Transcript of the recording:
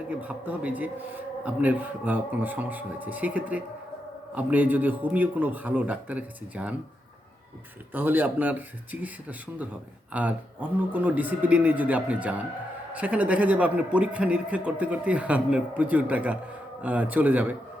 ভাবতে হবে যে আপনার কোনো সমস্যা হয়েছে। সেক্ষেত্রে আপনি যদি হোমিও কোনো ভালো ডাক্তারের কাছে যান, তাহলে আপনার চিকিৎসাটা সুন্দর হবে। আর অন্য কোনো ডিসিপ্লিনে যদি আপনি যান, সেখানে দেখা যাবে আপনার পরীক্ষা নিরীক্ষা করতে করতেই আপনার প্রচুর টাকা চলে যাবে।